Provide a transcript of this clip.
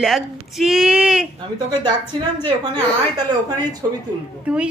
লাগছে। আমি তোকে ডাকছিলাম যে ওখানে আয়, তাহলে ওখানেই ছবি তুলবো। তুমি।